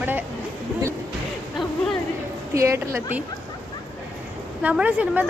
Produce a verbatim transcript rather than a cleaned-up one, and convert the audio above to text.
നമ്മുടെ തിയേറ്ററിലെത്തി. നമ്മുടെ സിനിമ.